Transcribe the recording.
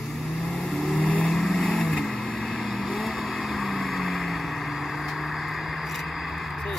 Sí.